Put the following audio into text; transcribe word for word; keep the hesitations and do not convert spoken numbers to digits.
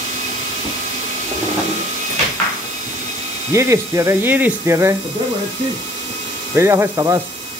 Γύριστε ρε, γύριστε ρε. Το τρέμω έτσι. Παιδιά, φας τα πας.